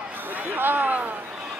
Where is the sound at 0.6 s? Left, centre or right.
Right.